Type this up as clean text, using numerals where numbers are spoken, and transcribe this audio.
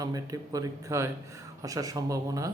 Metric পরীক্ষায় আসার সম্ভাবনা।